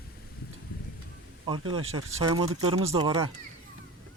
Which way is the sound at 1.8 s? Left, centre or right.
Right.